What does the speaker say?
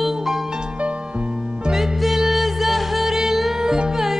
مثل زهر.